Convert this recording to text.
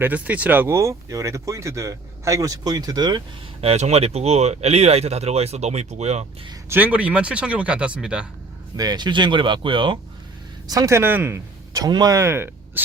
Red stitch라고 요 red 포인트들, high glossy 포인트들 정말 이쁘고 LED 라이트 다 들어가 있어 너무 이쁘고요. 주행거리 27,000km밖에 안 탔습니다. 네, 실주행거리 맞고요. 상태는 정말.